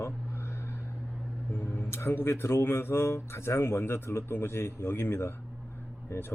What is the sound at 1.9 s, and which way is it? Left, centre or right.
A man's voice, left.